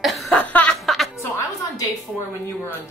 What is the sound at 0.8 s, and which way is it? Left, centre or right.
Music, centre.